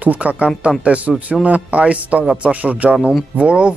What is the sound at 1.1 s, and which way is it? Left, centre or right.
Speech, centre.